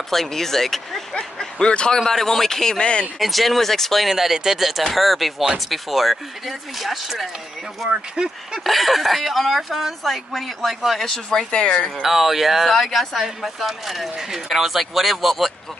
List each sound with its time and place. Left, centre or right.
0.1 s speech: centre
1.1 s speech: left
2.0 s speech: centre
2.8 s speech: left
3.2 s speech: centre
4.1 s speech: centre
8.2 s speech: centre
8.6 s speech: centre
11.0 s speech: centre
12.0 s speech: centre
12.7 s speech: centre